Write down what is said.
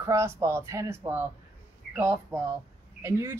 Lacrosse ball, tennis ball, golf ball, and you